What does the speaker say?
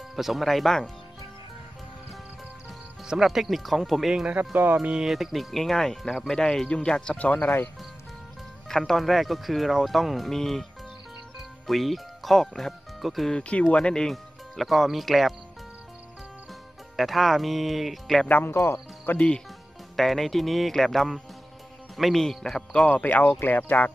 ผสมอะไรบ้าง สำหรับเทคนิคของผมเองนะครับ ก็มีเทคนิคง่ายๆนะครับ ไม่ได้ยุ่งยากซับซ้อนอะไร ขั้นตอนแรกก็คือเราต้องมี ปุ๋ยคอกนะครับ ก็คือขี้วัวนั่นเอง แล้วก็มีแกลบ แต่ถ้ามีแกลบดำก็ดี แต่ในที่นี้แกลบดำ ไม่มีนะครับ ก็ไปเอาแกลบจาก